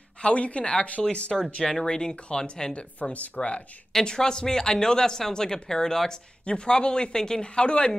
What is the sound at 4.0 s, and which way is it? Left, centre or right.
Speech, left.